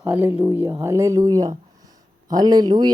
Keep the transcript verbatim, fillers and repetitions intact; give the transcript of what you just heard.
ஹல்லேலூயா, ஹல்லேலூயா, ஹல்லேலூயா.